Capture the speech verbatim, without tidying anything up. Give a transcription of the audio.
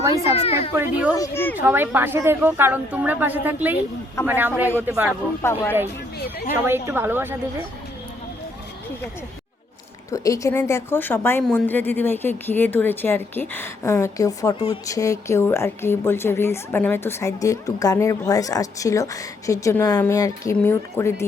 সবাই সাবস্ক্রাইব করে দিও, সবাই পাশে থেকো, কারণ তোমরা পাশে থাকলেই মানে আমরা এগোতে পারবো। এটাই, সবাই একটু ভালোবাসা দেবে। ঠিক আছে। তো এইখানে দেখো সবাই মন্দিরা দিদিভাইকে ঘিরে ধরেছে আর কি, কেউ ফটো হচ্ছে, কেউ আর কি বলছে রিলস বানাবে। তো সাইড দিয়ে একটু গানের ভয়েস আসছিল, সেজন্য আমি আর কি মিউট করে দিই।